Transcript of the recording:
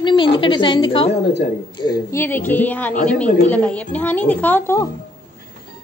अपनी मेहंदी का डिजाइन दिखाओ। ये देखिए, ये हानी ने मेहंदी लगाई है अपने। हानी दिखाओ तो।